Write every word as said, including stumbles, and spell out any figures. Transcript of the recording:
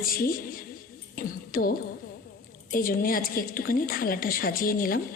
তো এই জন্যে আজকে একটুখানি থালাটা সাজিয়ে নিলাম।